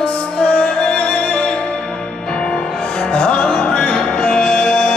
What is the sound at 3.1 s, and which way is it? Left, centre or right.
Music, left.